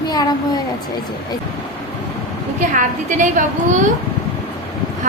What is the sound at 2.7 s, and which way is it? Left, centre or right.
Speech, right.